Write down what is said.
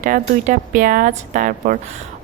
দুইটা পেঁয়াজ, তারপর।